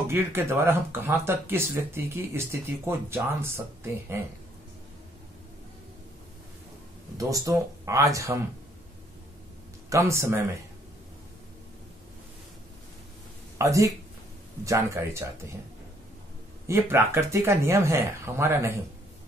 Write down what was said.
Grid के द्वारा हम कहां तक किस व्यक्ति की स्थिति को जान सकते हैं। दोस्तों, आज हम कम समय में अधिक जानकारी चाहते हैं। ये प्रकृति का नियम है, हमारा नहीं।